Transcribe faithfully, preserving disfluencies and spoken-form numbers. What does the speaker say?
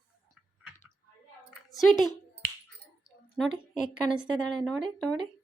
Sweety ನೋಡಿ ಹೇಗೆ ಕಾಣಿಸ್ತಿದ್ದಾಳೆ ನೋಡಿ ನೋಡಿ.